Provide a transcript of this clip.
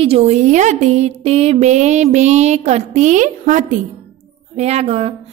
જોઈ હતી. તે બે બે કરતી હતી. હવે આગળ.